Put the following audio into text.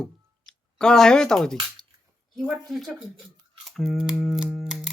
काळा आहे होय ती. ही वाटते चॉकलेट. हम्म.